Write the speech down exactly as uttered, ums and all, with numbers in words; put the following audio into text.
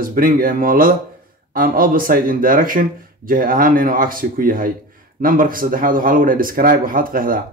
Spring ee moolada, and opposite in direction, jiha ahaan inuu cagsi ku yahay. Numberka saddexaad waxaa lagu dhahay: describe, waxaad qeexdaa.